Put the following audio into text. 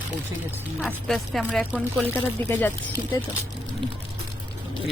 পৌঁছে গেছি। আস্তে আস্তে আমরা এখন কলকাতার দিকে যাচ্ছি, তাই তো?